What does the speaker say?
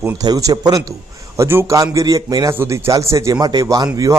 પૂર્ણ થયું છે, પરંતુ હજુ કામગીરી એક મહિના સુધી ચાલશે, જે માટે વાહન વ્યવહાર.